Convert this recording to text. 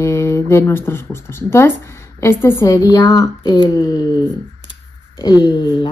De nuestros gustos. Entonces, este sería la